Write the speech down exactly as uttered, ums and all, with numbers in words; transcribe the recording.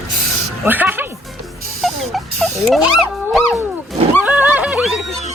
ว้าย โอ้ ว้าย